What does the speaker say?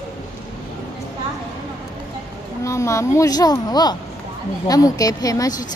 Nó mà mua rau hả? Nó mua cái phê mà chỉ.